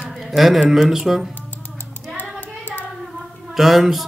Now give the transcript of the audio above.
n n minus 1 times.